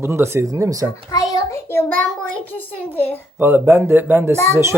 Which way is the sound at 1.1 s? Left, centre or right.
Left.